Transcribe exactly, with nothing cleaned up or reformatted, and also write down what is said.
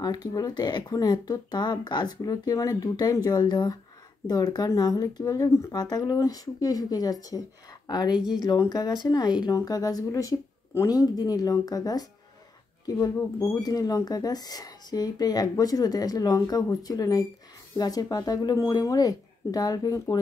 আর কি বলতো, এখন এত তাপ, গাছগুলোকে মানে দু টাইম জল দেওয়া দরকার, না হলে কী বলতো পাতাগুলো মানে শুকিয়ে শুকিয়ে যাচ্ছে। আর এই যে লঙ্কা গাছে না, এই লঙ্কা গাছগুলো সে অনেক দিনের লঙ্কা গাছ, কি বলবো বহু দিনের লঙ্কা গাছ, সেই প্রায় এক বছর হতে আসলে লঙ্কা হচ্ছিলো না, গাছের পাতাগুলো মরে মরে ডাল ভেঙে পড়ে।